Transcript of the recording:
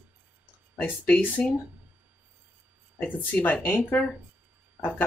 My spacing. I can see my anchor. I've got